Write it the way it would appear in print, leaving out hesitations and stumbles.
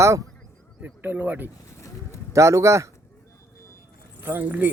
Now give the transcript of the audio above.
गाव? विठ्ठलवाडी. तालुका? सांगली.